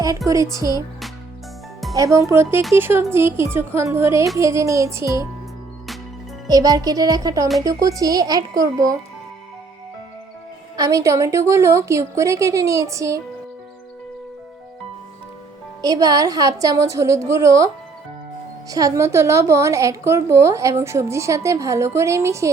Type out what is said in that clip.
Add করেছি এবং প্রত্যেকটি সবজি কিছুক্ষণ ধরে ভেজে নিয়েছি। এবার কেটে রাখা টমেটো কুচি অ্যাড করব। আমি টমেটোগুলো কিউব করে কেটে নিয়েছি। এবার হাফ চামচ হলুদ গুঁড়ো, স্বাদমতো লবণ অ্যাড করব এবং সবজির সাথে ভালো করে মিশিয়ে।